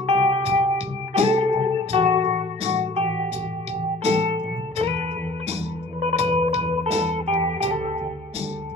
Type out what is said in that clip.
(no speech)